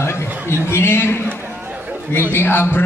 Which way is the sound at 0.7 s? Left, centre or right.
Left.